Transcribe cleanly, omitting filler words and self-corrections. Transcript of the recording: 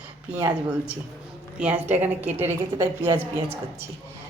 পেঁয়াজ বলছি, পেঁয়াজটা এখানে কেটে রেখেছি, তাই পেঁয়াজ পেঁয়াজ করছি।